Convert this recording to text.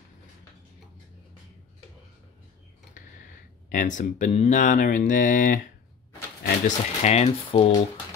And some banana in there, and just a handful